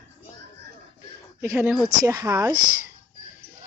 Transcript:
এখানে হচ্ছে হাঁস।